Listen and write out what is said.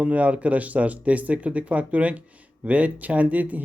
Arkadaşlar. Destek Kredi Factoring ve kendi